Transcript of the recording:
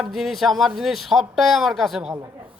জিনিস আমার জিনিস সবটাই আমার কাছে ভালো।